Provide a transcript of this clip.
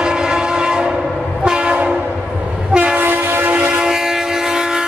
(no speech)